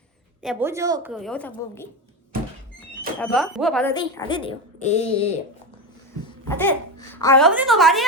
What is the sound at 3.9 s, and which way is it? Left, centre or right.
A woman's voice, centre.